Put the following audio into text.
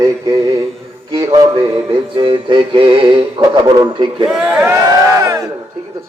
থেকে, কি হবে বেঁচে থেকে? কথা বলুন ঠিক কিনা? ঠিকই তো।